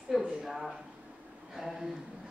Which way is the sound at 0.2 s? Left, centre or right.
Centre.